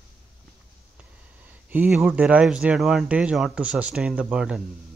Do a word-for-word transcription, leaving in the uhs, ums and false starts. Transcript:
He who derives the advantage ought to sustain the burden.